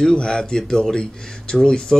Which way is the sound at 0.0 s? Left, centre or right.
Left.